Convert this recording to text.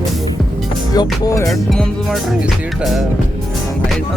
ಯಪ್ಪೋ, ಎಷ್ಟು ಮುಂದೆ ಮಾಡ್ರಿ ಸೀಟ. ನಮ್ಮ ಹೈಟ್.